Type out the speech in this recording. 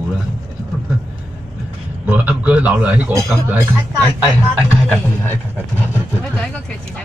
啦。无，啊，毋过留落来彼5工就爱开家己，爱开家己。我就爱阁摕一个。